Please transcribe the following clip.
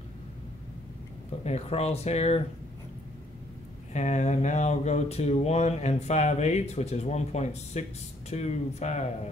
Put me a crosshair. And now go to 1 5/8, which is 1.625.